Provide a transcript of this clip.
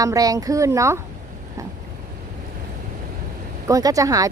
ามแรงขึ้นเนาะ มันก็จะหาย